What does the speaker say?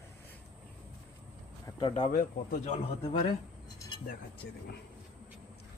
একটা ডাবে কত জল হতে পারে দেখাচ্ছে, দেখুন।